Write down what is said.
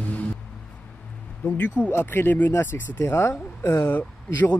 Donc du coup, après les menaces, etc., je remets.